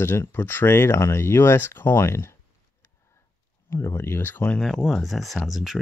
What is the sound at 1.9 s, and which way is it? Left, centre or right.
Speech, left.